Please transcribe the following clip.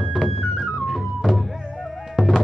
(no speech)